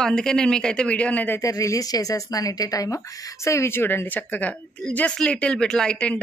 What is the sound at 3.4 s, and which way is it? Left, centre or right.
Speech, left.